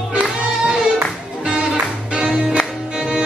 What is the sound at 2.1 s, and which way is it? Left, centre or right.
Music, right.